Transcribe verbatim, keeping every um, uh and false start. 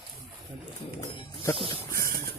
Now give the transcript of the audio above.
Takut.